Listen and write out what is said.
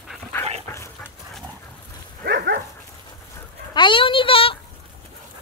Allez, on y va.